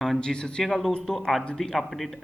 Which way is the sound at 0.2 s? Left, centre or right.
Centre.